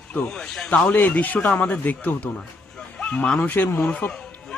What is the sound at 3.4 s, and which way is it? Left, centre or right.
Speech, left.